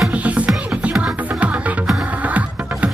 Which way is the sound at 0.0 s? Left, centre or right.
Centre.